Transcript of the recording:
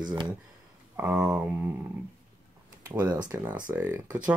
What else can I say?